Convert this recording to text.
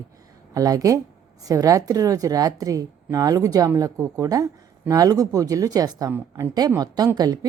అలాగే శివరాత్రి రోజు రాత్రి 4 జాములకు కూడా 4 పూజలు చేస్తాము. అంటే మొత్తం కలిపి.